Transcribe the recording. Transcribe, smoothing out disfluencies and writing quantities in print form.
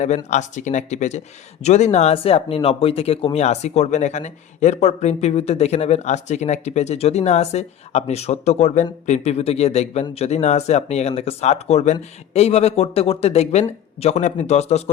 নেবেন আসছে কিনা একটি পেজে। যদি না আসে আপনি 90 থেকে কমিয়ে 80 করবেন এখানে। এরপর প্রিন্ট প্রিভিউতে দেখে নেবেন আসছে কিনা একটি পেজে। যদি না আসে আপনি 70 করবেন, প্রিন্ট প্রিভিউতে গিয়ে দেখবেন। যদি না আসে আপনি এখান থেকে 60 করবেন। এইভাবে করতে করতে দেখবেন যখন আপনি 10 10।